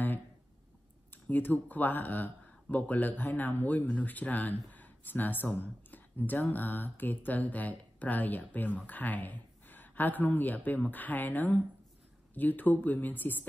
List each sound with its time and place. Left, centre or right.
1.1 s speech: left